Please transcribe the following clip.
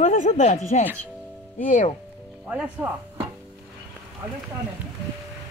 Duas ajudantes, gente. E eu. Olha só. Olha só, minha gente.